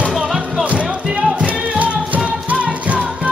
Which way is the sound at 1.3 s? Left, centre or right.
Right.